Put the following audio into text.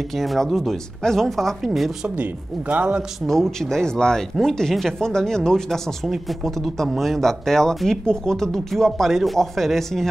Quem é melhor dos dois. Mas vamos falar primeiro sobre ele, o Galaxy Note 10 Lite. Muita gente é fã da linha Note da Samsung por conta do tamanho da tela e por conta do que o aparelho oferece em